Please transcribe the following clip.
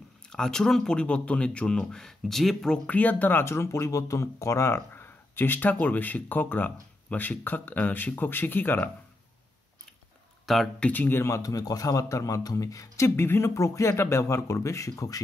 আচরণ পরিবর্তনের জন্য যে প্রক্রিয়ার দ্বারা আচরণ পরিবর্তন করার চেষ্টা করবে শিক্ষকরা বা শিক্ষক শিক্ষিকারা, তার টিচিংয়ের মাধ্যমে, কথাবার্তার মাধ্যমে যে বিভিন্ন প্রক্রিয়াটা ব্যবহার করবে শিক্ষক।